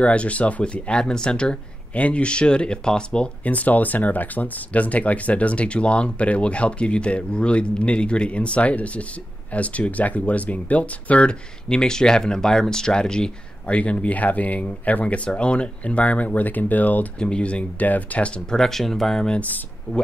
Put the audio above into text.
Familiarize yourself with the admin center, and you should, if possible, install the Center of Excellence. It doesn't take, like I said, it doesn't take too long, but it will help give you the really nitty-gritty insight as to exactly what is being built. Third, you need to make sure you have an environment strategy. Are you going to be having everyone gets their own environment where they can build? You can be using dev, test, and production environments.